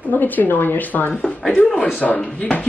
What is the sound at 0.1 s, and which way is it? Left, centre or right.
Speech, left.